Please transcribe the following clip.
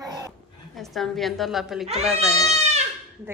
Están viendo la película de